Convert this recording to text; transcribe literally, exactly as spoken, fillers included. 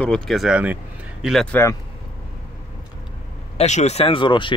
kezelni, illetve esőszenzoros.